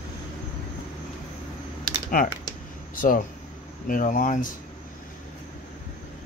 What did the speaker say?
Alright, so made our lines.